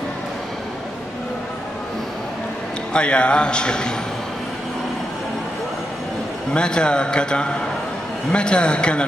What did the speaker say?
أيا عاشقي، متى كان.